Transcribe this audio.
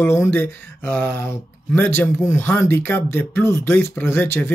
Unde mergem cu un handicap de plus 12.